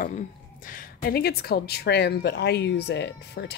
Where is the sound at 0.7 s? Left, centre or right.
Left.